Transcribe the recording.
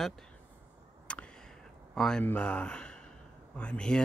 I'm here.